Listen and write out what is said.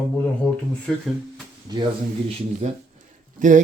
Buradan hortumu sökün cihazın girişinizden. Direkt.